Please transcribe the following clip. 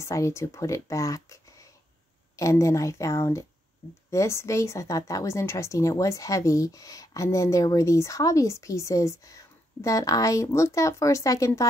Decided to put it back. And then I found this vase. I thought that was interesting. It was heavy. And then there were these hobbyist pieces that I looked at for a second, thought